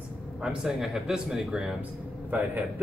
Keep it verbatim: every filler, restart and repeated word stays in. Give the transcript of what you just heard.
I'm saying I have this many grams. If I had had